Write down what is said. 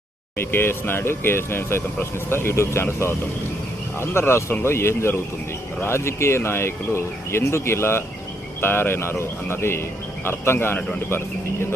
మీ KS Naidu, KS నేను సైతం ప్రశ్నిస్తా యూట్యూబ్ ఛానల్ స్వాగతం. ఆంధ్ర రాష్ట్రంలో ఏం జరుగుతుంది, రాజకీయ నాయకులు ఎందుకు ఇలా తయారైనారు అన్నది అర్థం కానటువంటి పరిస్థితి.